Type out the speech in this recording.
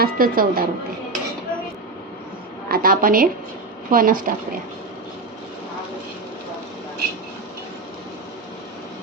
जास्त चवदार होते. आता आपण हे फणस टाकूया.